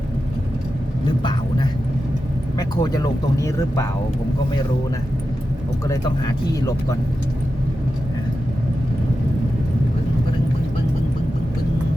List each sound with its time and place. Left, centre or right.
2.6 s speech: centre
5.9 s speech: centre